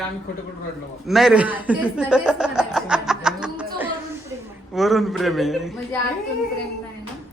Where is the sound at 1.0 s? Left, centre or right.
Centre.